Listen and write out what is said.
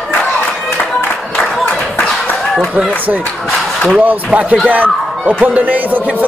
Brooklyn Itzy. The ropes back again. Up underneath, looking for